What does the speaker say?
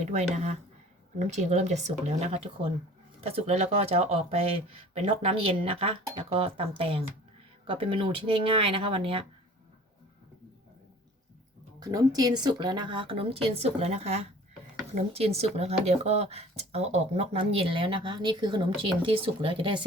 ด้วยนะคะ ขนมจีนก็เริ่มจะสุกแล้วนะคะ ทุกคน ถ้าสุกแล้วเราก็จะเอาออกไปนอกน้ำเย็นนะคะ แล้วก็ตำแตง ก็เป็นเมนูที่ง่ายๆนะคะ วันนี้ ขนมจีนสุกแล้วนะคะ ขนมจีนสุกแล้วนะคะ ขนมจีนสุกแล้วค่ะเดี๋ยวก็จะเอาออกนอกน้ำเย็นแล้วนะคะ นี่คือขนมจีนที่สุกแล้วจะได้